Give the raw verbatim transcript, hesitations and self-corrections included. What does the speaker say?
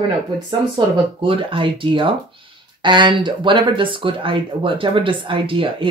Up with some sort of a good idea, and whatever this good idea, whatever this idea is.